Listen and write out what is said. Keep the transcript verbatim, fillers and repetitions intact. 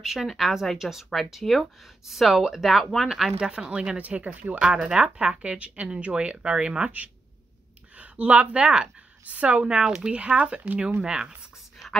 As I just read to you. So that one, I'm definitely going to take a few out of that package and enjoy it very much. Love that. So now we have new masks. I